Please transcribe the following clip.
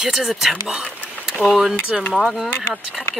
4. September. Und morgen hat Kat